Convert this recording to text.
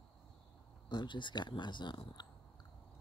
I just got my zone.